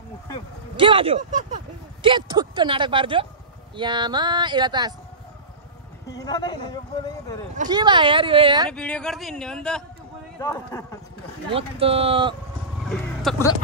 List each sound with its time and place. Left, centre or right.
0.7 s speech: centre
6.0 s speech: centre
7.5 s speech: centre
8.6 s a man's voice: centre
11.5 s speech: centre
12.8 s vehicle: centre